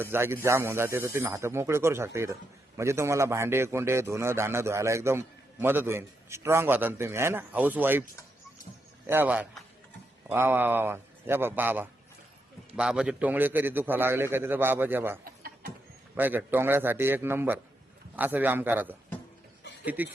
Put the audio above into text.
जागी जाम होऊन जाते, तर तुम्ही हात मोकळे करू शकता इथं. म्हणजे तुम्हाला भांडे कोंडे धुणं धाणं धुवायला एकदम मदत होईल. स्ट्रॉंग होता ना तुम्ही, आहे ना? House wife. या बा, वा वा वा वा. या बा बाबा, बाबाचे टोंगळे कधी दुखा लागले कधी तर बाबाच्या बा पाय का, टोंगळ्यासाठी एक नंबर असा व्यायाम करायचा. किती.